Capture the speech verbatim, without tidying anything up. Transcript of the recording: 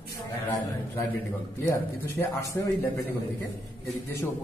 Right ventricle, clear? কিন্তু সে আসছে ওই লেফট ভেন্ট্রিকল থেকে, এদিক দিয়ে সে।